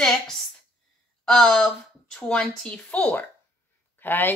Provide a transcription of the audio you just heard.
Sixth of 24. Okay,